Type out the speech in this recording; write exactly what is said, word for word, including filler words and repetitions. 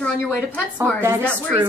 You're on your way to PetSmart. Oh, that is, is true.